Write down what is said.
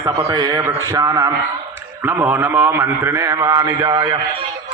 సపతయే వృక్షాణం నమో నమో మంత్రినే వాణిజాయ.